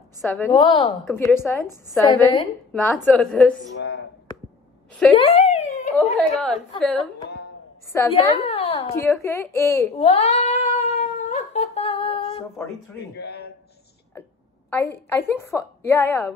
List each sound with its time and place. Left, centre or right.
0.5 s a woman's voice: centre
3.7 s a sound: left
5.1 s a sound: left
6.1 s a woman's voice: centre
8.5 s a sound: left
9.1 s a woman's voice: centre
9.9 s cat: left
13.2 s a man's voice: left
14.7 s a woman's voice: centre